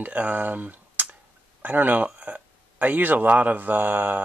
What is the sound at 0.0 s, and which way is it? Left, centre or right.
A man's voice, right.